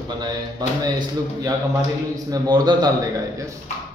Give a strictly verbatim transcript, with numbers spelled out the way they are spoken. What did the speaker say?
बनाए, बाद में इस लोग यहाँ का मालिक लोग इसमें बॉर्डर डाल देगा, I guess.